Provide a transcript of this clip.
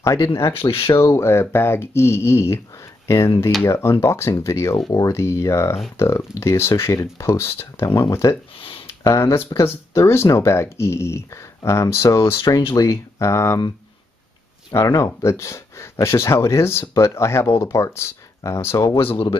I didn't actually show a BagEE in the unboxing video or the associated post that went with it, and that's because there is no BagEE. So strangely, I don't know, that's just how it is, but I have all the parts, so I was a little bit